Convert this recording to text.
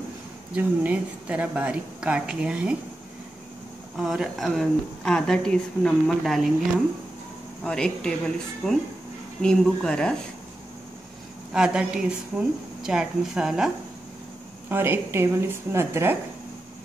जो हमने इस तरह बारीक काट लिया है। और आधा टीस्पून नमक डालेंगे हम और 1 टेबल स्पून नींबू का रस, आधा टीस्पून चाट मसाला और 1 टेबल स्पून अदरक।